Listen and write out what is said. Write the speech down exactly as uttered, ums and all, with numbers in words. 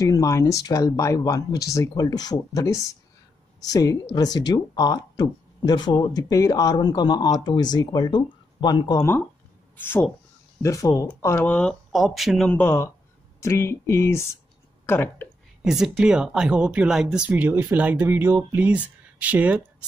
Minus twelve by one, which is equal to four, that is, say, residue R two. Therefore, the pair R one comma R two is equal to one comma four. Therefore, our option number three is correct. Is it clear? I hope you like this video. If you like the video, please share.